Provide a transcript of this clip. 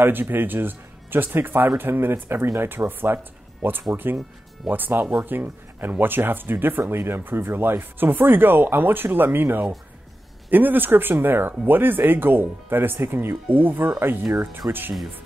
Strategy pages. Just take 5 or 10 minutes every night to reflect what's working, what's not working, and what you have to do differently to improve your life. So before you go, I want you to let me know in the description there, what is a goal that has taken you over a year to achieve?